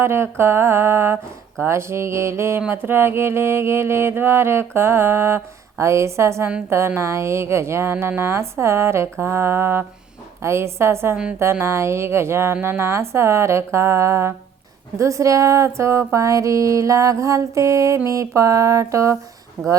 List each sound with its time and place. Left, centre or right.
0.0 s mantra: right